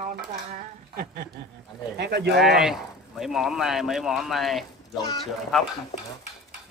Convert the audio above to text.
Đây, mấy món này, rồi trường hấp.